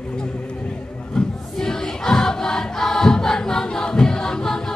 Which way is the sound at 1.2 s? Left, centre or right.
Centre.